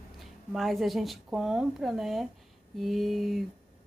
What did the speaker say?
Mas a gente compra, né? E